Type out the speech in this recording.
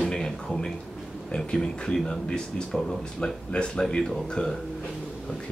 And combing and keeping clean, this problem is less likely to occur. Okay.